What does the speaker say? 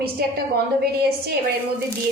মিষ্টি একটা গন্ধ বেরিয়ে এসছে। এবার এর মধ্যে দিয়ে